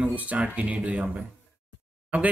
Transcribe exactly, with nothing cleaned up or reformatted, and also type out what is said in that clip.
उस चार्ट की नीड हो यहाँ पे। अब।